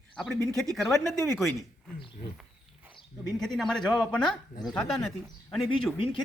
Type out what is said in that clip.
આપણે બિનખેતી કરવા જ નથી દેવી કોઈની. તો બિનખેતીના અમારે જવાબ આપવાના થતા નથી. અને બીજું, બિનખેતી.